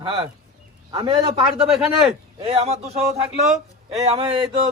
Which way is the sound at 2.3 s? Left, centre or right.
Right.